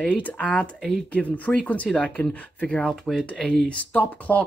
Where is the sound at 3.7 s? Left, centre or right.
Left.